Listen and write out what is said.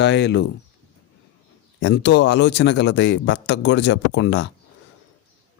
ఎంతో ఆలోచన గలదై భర్తకు కూడా చెప్పకుండా.